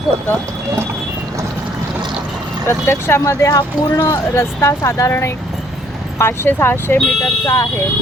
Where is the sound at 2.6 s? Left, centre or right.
Left.